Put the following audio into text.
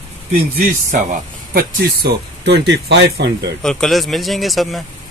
2500, 2500, 2500। और कलर्स मिल जाएंगे सब में?